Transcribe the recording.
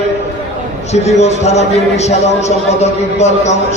সিদ্ধিরগঞ্জ থানা বিএনপির সাধারণ সম্পাদক ইকবাল।